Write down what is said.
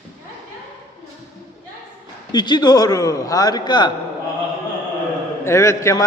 İki doğru. Harika. Evet Kemal.